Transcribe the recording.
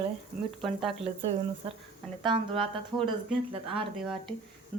मीठ पण टाकलं चवीनुसार. आणि तांदूळ आता थोडंच घेतलं, अर्धी वाटी.